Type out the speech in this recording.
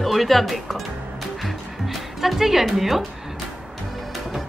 올드한 메이크업. 짝짝이 아니에요?